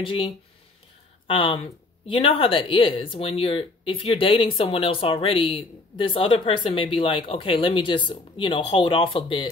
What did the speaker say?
You know how that is when if you're dating someone else already, this other person may be like, okay, let me just, hold off a bit.